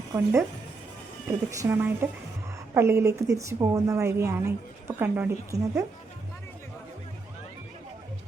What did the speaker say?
കൊണ്ട് പ്രദക്ഷിണമായിട്ട് പള്ളിയിലേക്ക് തിരിച്ചു പോകുന്ന വഴിയാണ് ഇപ്പോൾ കണ്ടുകൊണ്ടിരിക്കുന്നത്.